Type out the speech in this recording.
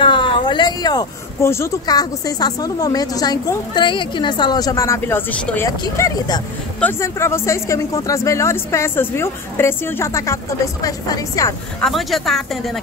Olha aí, ó. Conjunto cargo, sensação do momento. Já encontrei aqui nessa loja maravilhosa. Estou aqui, querida. Tô dizendo pra vocês que eu encontro as melhores peças, viu? Precinho de atacado também super diferenciado. A Mandinha tá atendendo.